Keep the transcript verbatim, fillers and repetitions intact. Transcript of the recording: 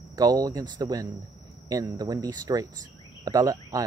Gull Against the Wind, In the Windy Straits, A Bella Isle.